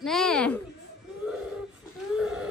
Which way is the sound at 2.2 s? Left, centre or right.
Centre.